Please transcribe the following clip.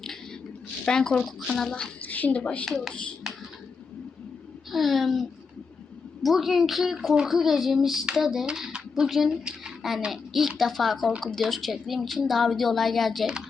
Ben Korku kanala. Şimdi başlıyoruz. Bugünkü korku gecemizde de bugün yani ilk defa korku videosu çektiğim için daha videolar gelecek.